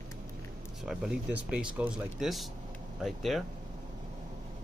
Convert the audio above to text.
So I believe this base goes like this, right there.